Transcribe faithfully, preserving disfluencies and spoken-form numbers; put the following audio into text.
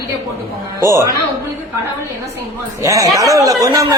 Video போட்டுக்கோங்க. ஓ. ஆனா உங்களுக்கு கடவுள் என்ன செய்யணுமோ அது ஏன் கடவுள்ல கொஞ்சம்.